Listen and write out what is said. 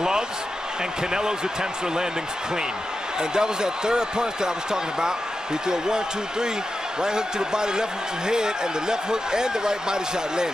Gloves, and Canelo's attempts are landing clean. And that was that third punch that I was talking about. He threw a 1, 2, 3, right hook to the body, left hook to the head, and the left hook and the right body shot landed.